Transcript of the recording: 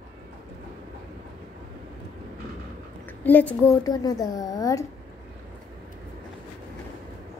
Let's go to another.